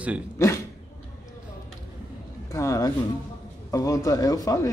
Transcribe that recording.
Caraca, mano. A vontade. Eu falei.